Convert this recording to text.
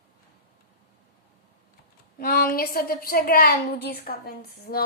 No, niestety przegrałem ludziska, więc znowu.